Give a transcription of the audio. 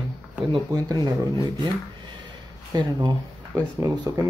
Pues no pude entrenar hoy muy bien, pero no, pues me gustó que